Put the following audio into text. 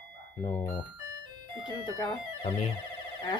No. ¿Y quién le tocaba? A mí. Ah.